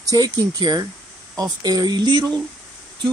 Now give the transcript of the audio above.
Taking care of a little 2